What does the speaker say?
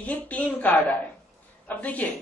ये 3 कार्ड आए। अब देखिए।